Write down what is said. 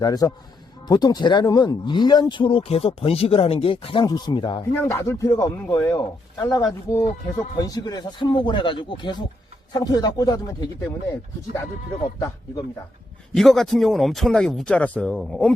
그래서 보통 제라늄은 1년 초로 계속 번식을 하는 게 가장 좋습니다. 그냥 놔둘 필요가 없는 거예요. 잘라가지고 계속 번식을 해서 삽목을 해가지고 계속 상토에다 꽂아두면 되기 때문에 굳이 놔둘 필요가 없다 이겁니다. 이거 같은 경우는 엄청나게 웃자랐어요.